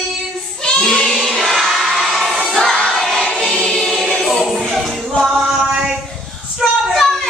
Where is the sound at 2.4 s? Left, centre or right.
Centre.